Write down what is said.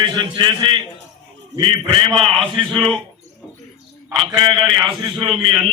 చేసి మీ ప్రేమ ఆశీస్సులు, అక్కయ్య గారి ఆశీస్సులు మీ.